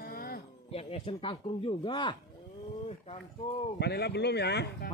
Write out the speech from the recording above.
Yang esen kangkung juga. Kangkung. Manila belum ya?